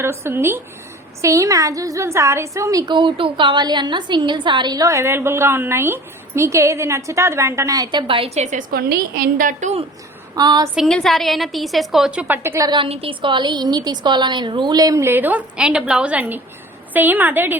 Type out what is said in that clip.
వస్తుంది. Same as usual saris మీకు two కావాలి అన్న సింగిల్ శారీలో అవైలబుల్గా ఉన్నాయి. మీకు ఏది నచ్చితే అది వెంటనే అయితే బై చేసేసుకోండి. And that single sari అయినా తీసేసుకోవచ్చు. పర్టికులర్గా అన్ని తీసుకోవాలి, ఇన్ని తీసుకోవాలనే రూల్ ఏం లేదు. అండ్ బ్లౌజ్ అండి, సేమ్ అదే.